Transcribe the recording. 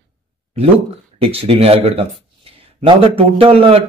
Look, Disk scheduling algorithm. Now the total